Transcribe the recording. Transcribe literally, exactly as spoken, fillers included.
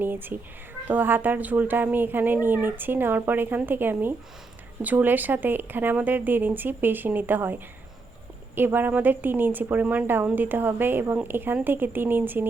নিয়েছি। তো হাতার ঝুলটা আমি এখানে নিয়ে নিচ্ছি। নেওয়ার পর এখান থেকে আমি ঝুলের সাথে এখানে আমাদের দেড় ইঞ্চি বেশি নিতে হয়। এবার আমাদের তিন ইঞ্চি পরিমাণ ডাউন দিতে হবে এবং এখান থেকে তিন ইঞ্চি।